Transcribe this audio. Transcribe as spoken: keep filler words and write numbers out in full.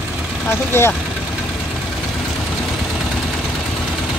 Hai xuống ghe.